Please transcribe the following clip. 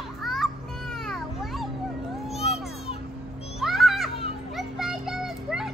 Up now. What are you doing? Ah! The spider is.